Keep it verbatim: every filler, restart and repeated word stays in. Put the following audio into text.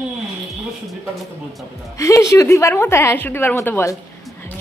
পুরো সুদীপার মতো বলতে হবে। সুদীপার মতো, হ্যাঁ সুদীপার মতো বল।